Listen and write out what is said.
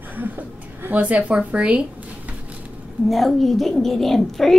Was it for free? No, you didn't get in free.